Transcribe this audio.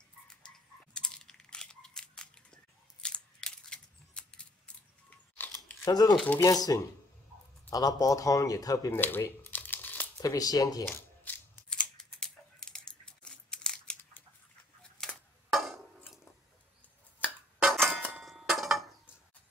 像这种竹鞭笋，拿它煲汤也特别美味，特别鲜甜。